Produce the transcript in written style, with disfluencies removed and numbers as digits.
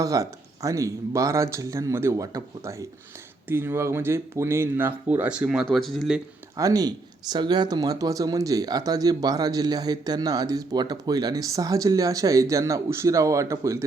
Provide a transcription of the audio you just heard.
भागात आणि 12 जिल्ह्यांमध्ये वाटप होत आहे. 3 विभाग म्हणजे पुणे, नागपूर असे महत्त्वाचे जिल्हे आणि सगळ्यात महत्त्वाचं म्हणजे आता जे 12 जिल्हे आहेत त्यांना आधीच वाटप होईल आणि 6 जिल्हे असे आहेत ज्यांना उशिरा वाटप होईल.